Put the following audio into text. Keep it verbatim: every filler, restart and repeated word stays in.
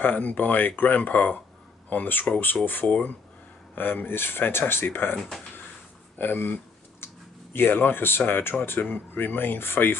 Pattern by Grandpa on the Scrollsaw forum. Um, it's a fantastic pattern. Um, yeah, like I say, I try to remain faithful.